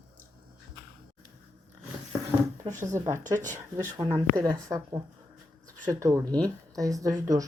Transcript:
Proszę zobaczyć, wyszło nam tyle soku z przytuli. To jest dość dużo.